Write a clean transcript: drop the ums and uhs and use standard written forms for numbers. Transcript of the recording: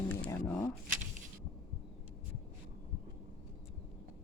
มีแล้วเนาะ